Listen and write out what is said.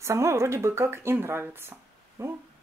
Самой вроде бы как и нравится. Ну,